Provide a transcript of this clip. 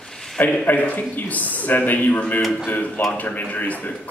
I think you said that you removed the long-term injuries, the